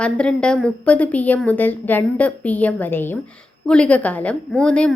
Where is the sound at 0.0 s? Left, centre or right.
Centre.